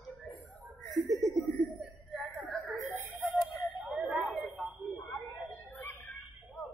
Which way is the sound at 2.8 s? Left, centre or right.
Right.